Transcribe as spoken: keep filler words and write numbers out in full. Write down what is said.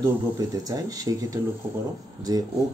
দৈর্ঘ্য পেতে চাই, সেই ক্ষেত্রে লক্ষ্য করো যে ও।